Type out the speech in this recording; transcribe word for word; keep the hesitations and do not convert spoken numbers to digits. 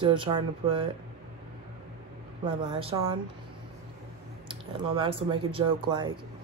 Still trying to put my lash on. And Lomax will make a joke like,